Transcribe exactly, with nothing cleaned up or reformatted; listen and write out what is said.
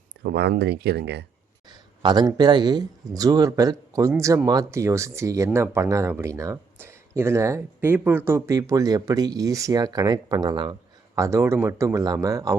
வளர்ந்து நிற்கிதுங்க. அதன் பிறகு ஜூகர்பெர்க் கொஞ்சம் மாற்றி யோசித்து என்ன பண்ணார் அப்படின்னா, இதில் people to people எப்படி ஈஸியாக கனெக்ட் பண்ணலாம், அதோடு மட்டும் இல்லாமல்.